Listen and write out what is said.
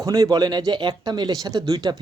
কখনোই বলে না যে একটা মেলের সাথে দুইটা।